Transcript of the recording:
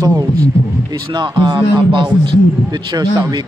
Souls. It's not about the church that we